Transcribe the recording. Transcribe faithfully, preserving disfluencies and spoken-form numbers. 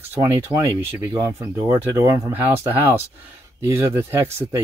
twenty twenty. We should be going from door to door and from house to house. These are the texts that they